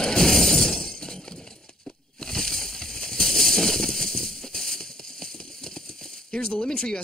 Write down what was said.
Here's the lemon tree you asked.